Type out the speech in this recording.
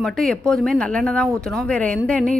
மட்டும் எப்போதுமே நல்லெண்ணெய் தான் ஊற்றணும், வேறு எந்த எண்ணெயும்.